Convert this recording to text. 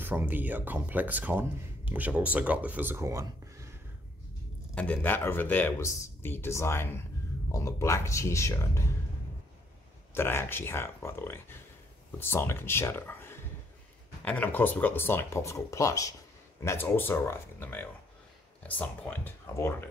From the ComplexCon, which I've also got the physical one. And then that over there was the design on the black t-shirt that I actually have, by the way, with Sonic and Shadow. And then, of course, we've got the Sonic Popsicle plush, and that's also arriving in the mail at some point. I've ordered it.